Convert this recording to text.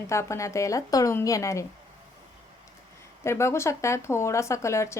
आपण आता याला तळून घेणार आहे. तर बघू शकता थोडासा कलर.